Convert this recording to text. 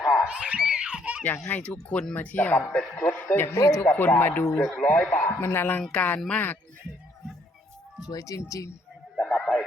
อยากให้ทุกคนมาเที่ยว เป็นชุด อยากให้ทุกคนมาดู 100 บาท มันอลังการมาก สวยจริง ๆ นะครับไป